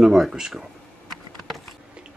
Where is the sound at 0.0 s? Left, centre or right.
Centre.